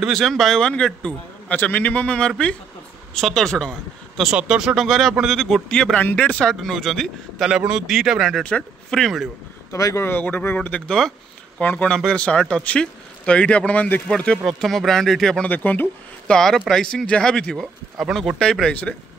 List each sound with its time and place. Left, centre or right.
0.1 s speech: centre
4.2 s speech: centre
4.8 s a man's voice: centre
5.7 s speech: centre
6.5 s a man's voice: centre
9.7 s speech: left
10.0 s speech: left
10.9 s a sound: centre
11.6 s speech: centre
14.0 s a man's voice: centre
15.4 s speech: left
16.3 s speech: centre